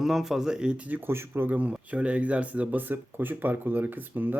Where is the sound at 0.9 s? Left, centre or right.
Right.